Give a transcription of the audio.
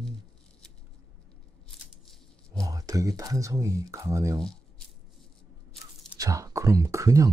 와, 되게 탄성이 강하네요. 자, 그럼 그냥.